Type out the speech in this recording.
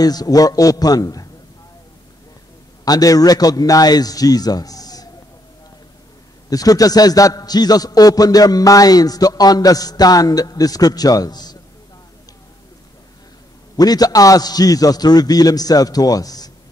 Were opened and they recognized Jesus. The scripture says that Jesus opened their minds to understand the scriptures. We need to ask Jesus to reveal himself to us.